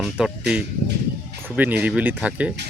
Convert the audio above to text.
প্রান্তরটি খুবই নিরিবিলি থাকে।